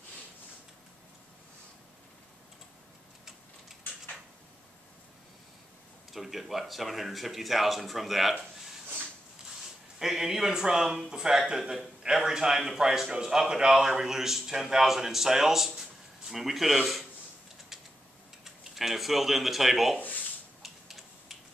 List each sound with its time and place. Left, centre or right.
6.1 s speech: centre
9.9 s speech: centre
18.4 s speech: centre
20.0 s a sound: left
20.6 s typing: centre